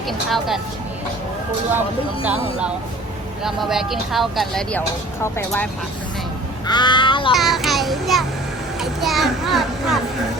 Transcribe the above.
กินข้าวกัน ผู้ร่วมอุดมการณ์ของเรา เรามาแวะกินข้าวกันแล้วเดี๋ยวเข้าไปไหว้พระข้างใน อร่อยไข่เจียวไข่เจียวทอดทอด.